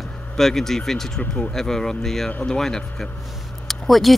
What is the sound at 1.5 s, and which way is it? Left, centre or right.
Speech, centre.